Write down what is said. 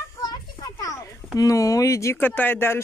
Ну, иди катай дальше.